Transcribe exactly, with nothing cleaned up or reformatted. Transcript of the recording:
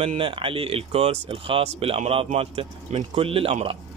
عليه الكورس الخاص بالأمراض مالته من كل الأمراض.